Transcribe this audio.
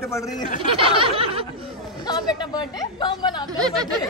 पड़ रही है। हाँ बेटा बर्थडे हम बनाते हैं बर्थडे।